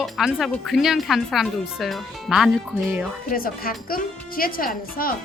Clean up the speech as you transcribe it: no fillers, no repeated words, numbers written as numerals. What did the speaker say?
안 사고 그냥 타는 사람도 있어요. 많을 거예요. 그래서 가끔 지하철 안에서.